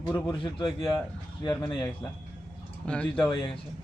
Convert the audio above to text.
পুরো পরিষদ তো গিয়া চেয়ারম্যান হয়ে গেছিলাম, নোটিশ দেওয়া হয়ে গেছে।